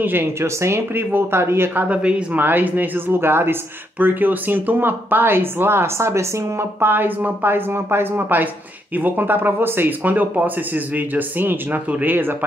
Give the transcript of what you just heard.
Gente, eu sempre voltaria cada vez mais nesses lugares, porque eu sinto uma paz lá, sabe assim, uma paz, uma paz, uma paz, uma paz. E vou contar pra vocês, quando eu posto esses vídeos assim, de natureza,